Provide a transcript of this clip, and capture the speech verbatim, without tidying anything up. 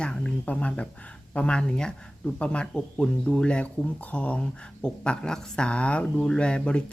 อย่างหนึ่งประมาณแบบประมาณอย่างเงี้ยดูประมาณอบอุ่น ดูแลคุ้มครอง ปกปักรักษา ดูแลบริ